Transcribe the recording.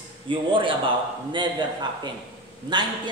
You worry about never happen.